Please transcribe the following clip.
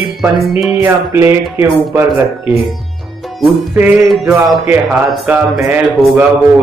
पन्नी या प्लेट के ऊपर रख के, उससे जो आपके हाथ का मैल होगा वो।